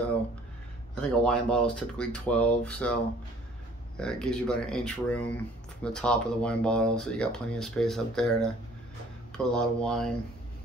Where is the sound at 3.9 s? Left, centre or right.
Centre.